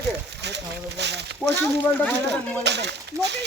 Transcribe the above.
কইছি মোবাইলটা দিতে।